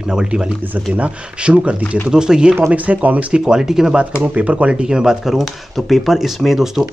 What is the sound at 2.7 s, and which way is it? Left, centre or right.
Speech, right.